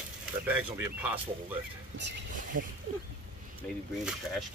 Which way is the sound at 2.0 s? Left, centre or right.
Right.